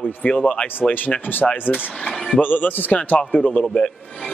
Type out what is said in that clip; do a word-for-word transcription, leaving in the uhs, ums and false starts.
We feel about isolation exercises, but let's just kind of talk through it a little bit.